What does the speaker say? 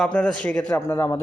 আপনারা সেক্ষেত্রে আপনারা আমাদের।